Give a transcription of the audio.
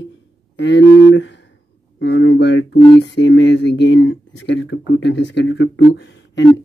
And 1 over 2 is same as again square root of 2 times square root of 2, and.